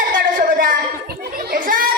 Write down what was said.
કાઢો છો બધા? એક સાથ.